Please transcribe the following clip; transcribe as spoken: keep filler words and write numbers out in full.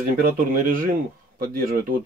Температурный режим поддерживает от